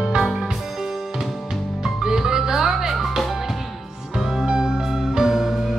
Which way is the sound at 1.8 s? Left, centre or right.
Centre.